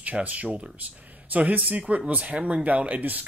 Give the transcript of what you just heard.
chest, shoulders. So his secret was hammering down a